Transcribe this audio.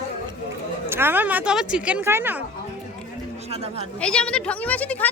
আমার মা তো আবার চিকেন খায় না। সাদা ভাত। এই যে আমাদের ঢঙ্গি মাসি।